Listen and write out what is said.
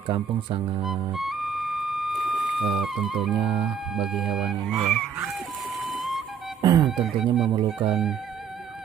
Kampung sangat tentunya bagi hewan ini ya, tentunya memerlukan.